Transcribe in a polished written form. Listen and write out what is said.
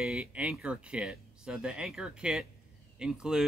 Anchor kit. So the anchor kit includes